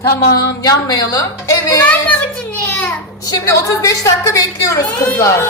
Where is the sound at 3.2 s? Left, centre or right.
Left.